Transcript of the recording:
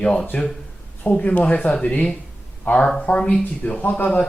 즉 소규모 회사들이 are permitted, 허가가.